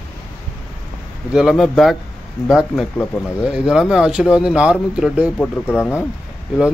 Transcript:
இது எல்லாமே பேக் நெக்கில் பண்ணது. இது எல்லாமே ஆக்சுவலி வந்து நார்மல் த்ரெட்டு போட்டிருக்கிறாங்க. இதில் வந்து.